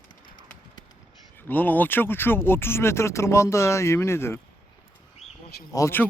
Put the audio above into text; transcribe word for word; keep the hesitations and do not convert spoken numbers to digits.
Lan alçak uçuyor, otuz metre tırmandı ha, yemin ederim. Alçak.